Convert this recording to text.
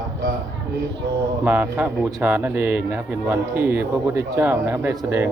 มาฆบูชานั่นเองนะครับ เป็นวันที่พระพุทธเจ้านะครับได้แสดง